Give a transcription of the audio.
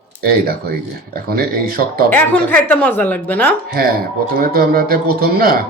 এই দেখো, এই যে এখন এই শক্ত এখন খাইতে মজা লাগবে না? হ্যাঁ, প্রথমে তো আমরা প্রথম না।